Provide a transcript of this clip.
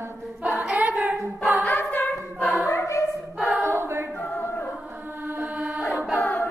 Forever, after, work is over.